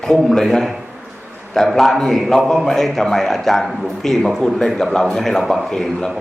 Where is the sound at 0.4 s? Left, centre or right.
Centre.